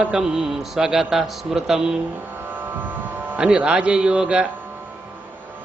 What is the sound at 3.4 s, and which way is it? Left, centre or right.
A man's voice, centre.